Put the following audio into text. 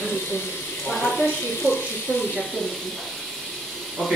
But after she cooked, she still rejected it. Okay.